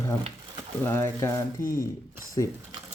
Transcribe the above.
ครับ รายการที่10